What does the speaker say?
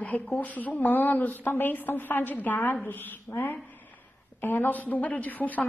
Recursos humanos também estão fadigados, né? Nosso número de funcionários.